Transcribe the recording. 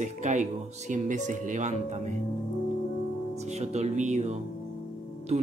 Caigo, 100 veces levántame. Si yo te olvido, tú.